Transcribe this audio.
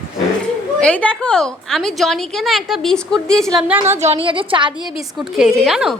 এই দেখো, আমি জনিকে না একটা বিস্কুট দিয়েছিলাম জানো, জনি আজ চা দিয়ে বিস্কুট খেয়েছে জানো।